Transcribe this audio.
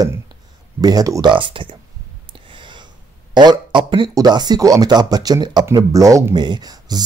बेहद उदास थे और अपनी उदासी को अमिताभ बच्चन ने अपने ब्लॉग में।